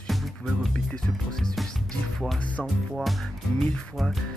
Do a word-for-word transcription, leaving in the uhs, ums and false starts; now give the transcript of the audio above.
Vous pouvez répéter ce processus dix fois, cent fois, mille fois.